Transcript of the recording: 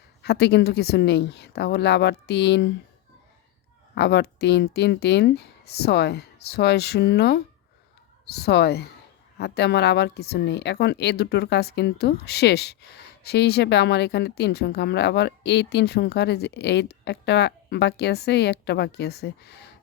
হাতে কিন্তু কিছু নেই। তাহলে আবার 3, আবার 3, 3 3 6, 6 0 6, হাতে আমার আবার কিছু নেই। এখন এ দুটোর কাজ কিন্তু শেষ। সেই হিসেবে আমার এখানে 3 সংখ্যা, আমরা আবার এই 3 সংখ্যার এই একটা বাকি আছে, এই একটা বাকি আছে।